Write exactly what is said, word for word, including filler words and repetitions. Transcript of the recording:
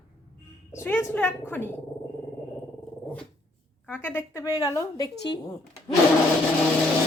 শুয়েছিল এক্ষুনি, কাকে দেখতে পেয়ে গেল দেখছি।